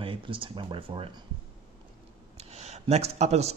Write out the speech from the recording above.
Please take my word for it. Next up is